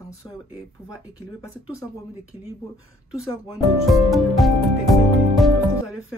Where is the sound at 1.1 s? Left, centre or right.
Centre.